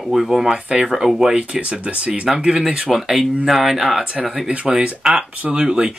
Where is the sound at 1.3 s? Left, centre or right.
Right.